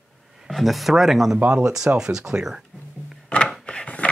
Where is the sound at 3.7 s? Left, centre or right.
Left.